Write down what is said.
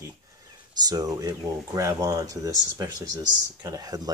So it will grab on to this, especially this kind of headlight.